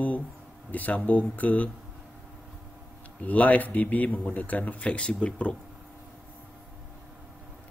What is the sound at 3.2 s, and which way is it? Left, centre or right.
Speech, left.